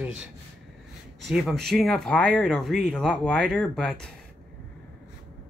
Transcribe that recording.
See, if I'm shooting up higher, it'll read a lot wider, but